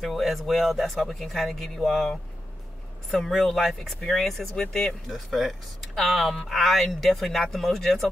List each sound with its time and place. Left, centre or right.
0.0 s speech: centre